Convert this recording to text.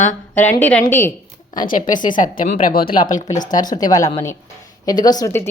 రండి రండి అని చెప్పేసి సత్యం ప్రభావతి లోపలికి పిలుస్తారు శృతి వాళ్ళ అమ్మని. ఇదిగో శృతి.